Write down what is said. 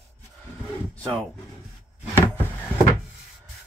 So.